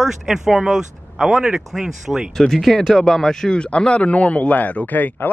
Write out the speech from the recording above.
First and foremost, I wanted a clean slate. So if you can't tell by my shoes, I'm not a normal lad, okay? I